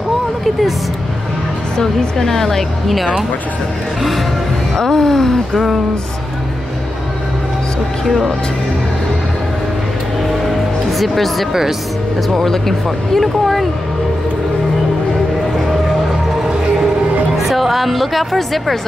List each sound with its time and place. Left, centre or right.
1.8 s a woman's voice: centre
4.7 s a woman's voice: centre
10.9 s speech: centre
17.5 s speech: centre